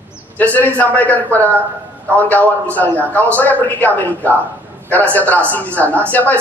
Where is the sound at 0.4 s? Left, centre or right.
Left.